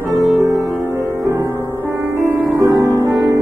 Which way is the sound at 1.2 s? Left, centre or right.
Right.